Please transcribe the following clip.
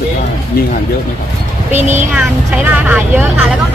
มีงานเยอะไหมครับ ปีนี้งานใช้ได้ค่ะ เยอะค่ะ แล้วก็